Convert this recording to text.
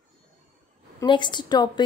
Next topic.